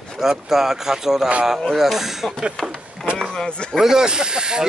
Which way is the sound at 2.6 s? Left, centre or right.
Centre.